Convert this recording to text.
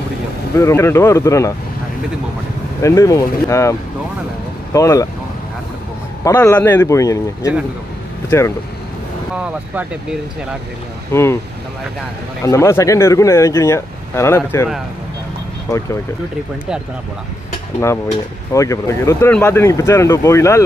பிடிக்கும். இப்போ ரொம்ப ரெண்டு ரூபா ருத்ரனா? ரெண்டுத்துக்கும் போக மாட்டேன். ரெண்டுக்கும் போக மாட்டேன். தோணலை. தோணலை. யார் படத்துக்கு போக மாட்டேன். படம் நல்லா இருந்தால் எது போவீங்க நீங்கள்? பிச்சைக்காரன். ஃபர்ஸ்ட் பார்ட் எப்படி இருந்துச்சு எல்லாருக்கும் தெரியும். அந்த மாதிரி தான். அந்த மாதிரி செகண்ட் இருக்கும்னு நினைக்கிறீங்க, அதனால பிச்சைக்காரன். Okay okay. Try பண்ணிட்டு அடுத்த நாள் போகலாம். நான் போவீங்க. Okay bro. Okay, Rudran பார்த்து நீங்கள் பிச்சைக்காரன் போவீங்களா?